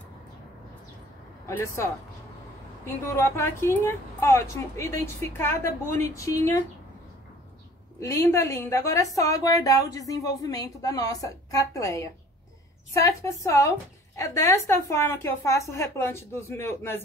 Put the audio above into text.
Olha só. Pendurou a plaquinha, ótimo. Identificada, bonitinha. Linda, linda. Agora é só aguardar o desenvolvimento da nossa Cattleya. Certo, pessoal? É desta forma que eu faço o replante nas